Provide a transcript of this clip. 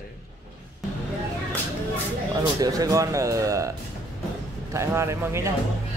Quán hủ tiếu Sài Gòn ở Thái Hòa đấy mọi người nhé.